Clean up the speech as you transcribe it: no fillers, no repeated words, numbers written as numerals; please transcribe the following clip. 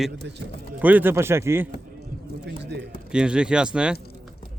Po ile te pasiaki? 5 dych. 5 dych, jasne.